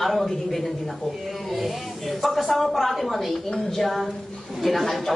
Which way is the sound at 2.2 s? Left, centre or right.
Centre.